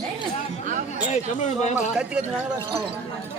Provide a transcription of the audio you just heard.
கத்தி கத்தி நாங்க தான் சாவோம்.